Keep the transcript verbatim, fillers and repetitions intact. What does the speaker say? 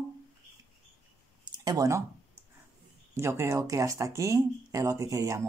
Y bueno, yo creo que hasta aquí es lo que queríamos.